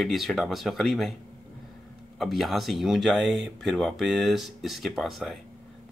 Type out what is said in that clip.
ये स्टेट आपस में करीब है। अब यहाँ से यूं जाए, फिर वापस इसके पास आए।